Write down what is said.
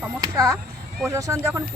সমস্যা, প্রশাসন যখন।